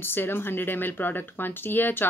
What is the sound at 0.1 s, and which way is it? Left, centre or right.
Speech, left.